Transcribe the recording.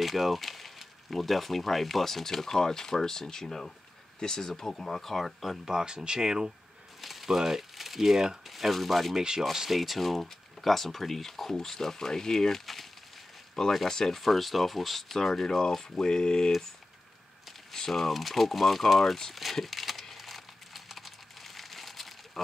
They go. We'll definitely probably bust into the cards first, since, you know, this is a Pokemon card unboxing channel. But yeah, everybody, make sure y'all stay tuned. Got some pretty cool stuff right here. But like I said, first off, we'll start it off with some Pokemon cards.